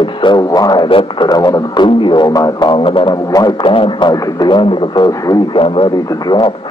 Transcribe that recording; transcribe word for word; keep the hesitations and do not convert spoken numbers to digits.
So wired up that I want to boogie all night long, and then I'm wiped out like at the end of the first week, I'm ready to drop.